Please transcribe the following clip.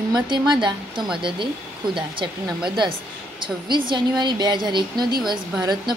હિંમતે મદા તો મદદે ખુદા. Chapter number 10. 26 જાન્યુઆરી 2001નો દિવસ ભારતનો.